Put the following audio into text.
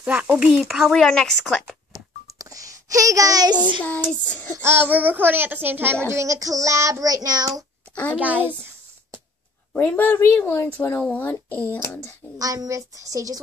That will be probably our next clip. Hey guys! Hey guys! We're recording at the same time. Yeah. We're doing a collab right now. I'm guys. With Rainbow Reborns 101 and I'm with Sages.